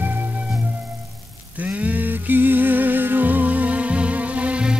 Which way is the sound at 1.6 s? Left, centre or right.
Right.